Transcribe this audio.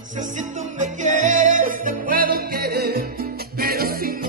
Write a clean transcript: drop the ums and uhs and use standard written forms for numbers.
Si tú me quieres, te puedo querer, pero si no.